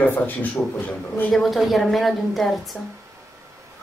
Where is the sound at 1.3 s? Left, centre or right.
Centre.